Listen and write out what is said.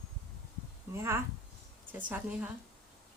เห็นไหมคะ ชัดๆไหมคะ